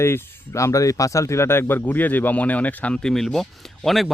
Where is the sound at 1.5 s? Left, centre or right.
Left.